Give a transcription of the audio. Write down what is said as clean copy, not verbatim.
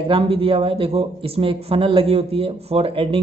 Diagram भी दिया हुआ है, देखो इसमें एक फनल लगी होती है फॉर एडिंग।